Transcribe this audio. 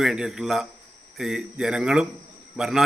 വേണ്ടിയിട്ടുള്ള ഈ ജനങ്ങളും ഭരണ.